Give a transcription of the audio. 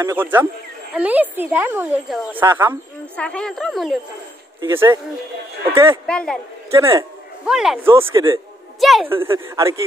আমি ক'ত যাম? আমি চিধাই মন্দিৰত যাব। চাহ খাম। চাহ খাই মাত্ৰ মন্দিৰত যাম। ঠিক আছে, অ'কে। Well done. কেনে? বললেন। জোচ কেনে? জয়। আৰু কি?